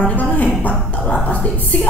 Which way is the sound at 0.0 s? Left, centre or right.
Left.